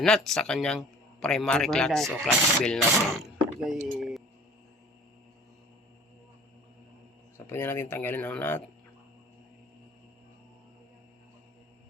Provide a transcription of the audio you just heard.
Nut sa kanyang primary clutch o clutch bell natin. So pwede natin tanggalin ang nut.